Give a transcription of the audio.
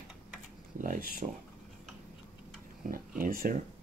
Like so. Insert.